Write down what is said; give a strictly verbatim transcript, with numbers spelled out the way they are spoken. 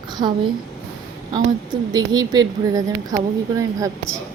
খাবে। আমার তো দেখেই পেট ভরে গেছে, আমি খাবো কী করে আমি ভাবছি।